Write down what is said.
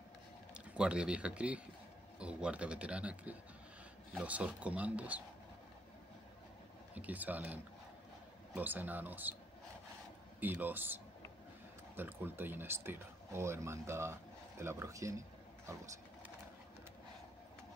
Guardia Vieja Krieg o Guardia Veterana Krieg, los Orcomandos. Aquí salen los enanos y los del culto Genestealer o Hermandad de la Progenie, algo así.